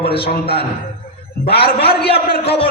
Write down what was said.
কবরে সন্তান বারবার গিয়ে আপনার কবর।